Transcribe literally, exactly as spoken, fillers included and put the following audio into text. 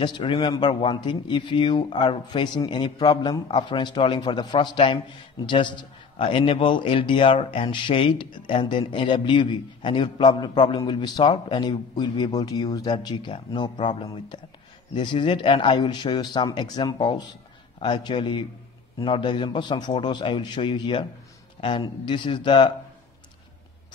Just remember one thing, if you are facing any problem after installing for the first time, just uh, enable L D R and shade and then A W B, and your problem, problem will be solved and you will be able to use that Gcam. No problem with that. This is it, and I will show you some examples. Actually not the example, some photos I will show you here. And this is the